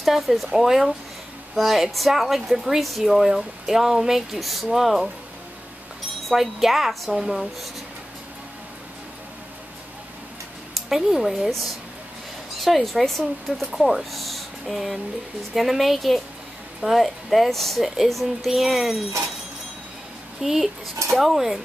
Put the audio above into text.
Stuff is oil, but it's not like the greasy oil. It'll make you slow. It's like gas almost. Anyways, so he's racing through the course, and he's gonna make it, but this isn't the end. He is going.